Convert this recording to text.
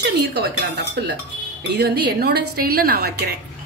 நீர்க்க வைக்கலாம், தப்பு இல்லை. இது வந்து என்னோட ஸ்டைலில் நான் வைக்கிறேன்.